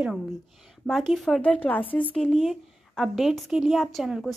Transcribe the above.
रहूँगी। बाकी further classes के लिए, अपडेट्स के लिए आप चैनल को।